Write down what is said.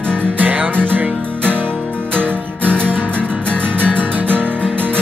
Down a tree.